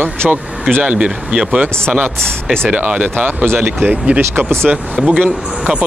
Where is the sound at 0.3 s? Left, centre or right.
Right.